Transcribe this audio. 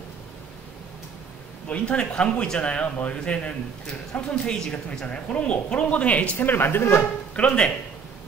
뭐 인터넷 광고 있잖아요. 뭐 요새는 그 상품 페이지 같은 거 있잖아요. 그런 거 등의 HTML을 만드는 거예요. 그런데